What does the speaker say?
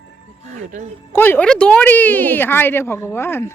কই ওটা দড়ি, হায় রে ভগবান।